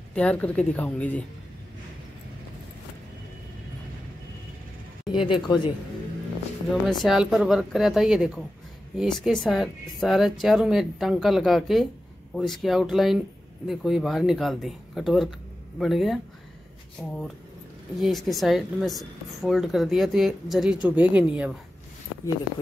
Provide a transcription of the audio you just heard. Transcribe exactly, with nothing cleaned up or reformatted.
तैयार करके दिखाऊंगी जी। ये देखो जी, जो मैं स्याल पर वर्क कराया था, ये देखो, ये इसके सारा चारों में टांका लगा के और इसकी आउटलाइन देखो ये बाहर निकाल दी, कटवर्क बन गया। और ये इसके साइड में फोल्ड कर दिया तो ये जरी चुभेगी नहीं अब। ये देखो।